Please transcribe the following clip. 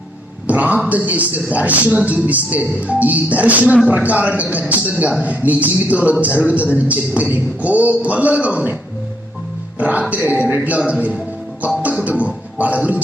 ప్రార్థన చేస్తే, దర్శనం చూపిస్తే, ఈ దర్శనం ప్రకారంగా ఖచ్చితంగా నీ జీవితంలో జరుగుతుందని చెప్పి నీ కొల్లలుగా ఉన్నాయి. రాత్రి రెడ్ల కొత్త కుటుంబం, వాళ్ళ గురించి.